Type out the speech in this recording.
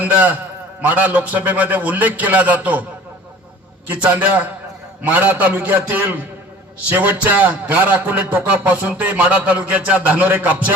माढा लोकसभेमध्ये उल्लेख केला जातो की चांद्या माढा तालुक्यातील शेवटच्या गार अकोले टोकापासून ते माढा तालुक्याच्या धानोरे कापशा.